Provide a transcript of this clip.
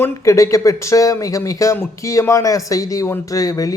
முன் கிடைக்கப்பெற்ற மிக மிக முக்கியமான செய்தி ஒன்று.